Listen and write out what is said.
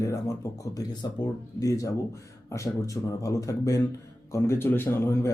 আমার পক্ষ থেকে সাপোর্ট দিয়ে যাব। আশা করছি ওনারা ভালো থাকবেন। কনগ্রেচুলেশন আলামিন ভাই।